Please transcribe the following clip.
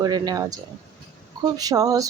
করে নেওয়া যায়। খুব সহজ।